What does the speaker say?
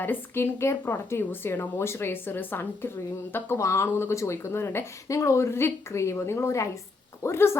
Skin care product use ചെയ്യണോ, moisturiser, sun cream ഇതൊക്കെ വേണോ എന്നൊക്കെ ചോദിക്കുന്നവരുണ്ട്. നിങ്ങൾ ഒരു ക്രീമോ നിങ്ങളൊരു ഐസ് ഒരു.